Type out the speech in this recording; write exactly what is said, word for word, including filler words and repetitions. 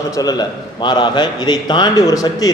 சொல்லலை. மாறாக இதை தாண்டி ஒரு சக்தி.